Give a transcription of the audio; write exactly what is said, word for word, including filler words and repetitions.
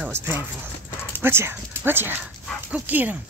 That was painful. Watch out. Watch out. Go get him.